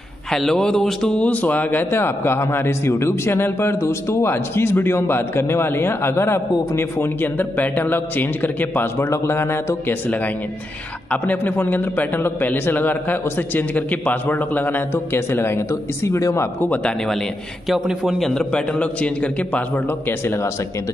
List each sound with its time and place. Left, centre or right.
0.3 s a man's voice: centre; by 8.8 s left
8.9 s a man's voice: left
16.6 s a man's voice: left
18.0 s a man's voice: centre